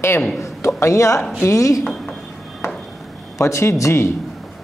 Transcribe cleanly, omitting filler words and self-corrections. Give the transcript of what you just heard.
એમ. તો અહીંયા ઈ પછી જી.